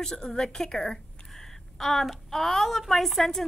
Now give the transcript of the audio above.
The kicker. On all of my sentences.